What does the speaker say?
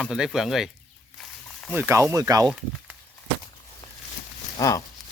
สนได้เฟืองเลย มือเก๋ามือเก๋า อ้าว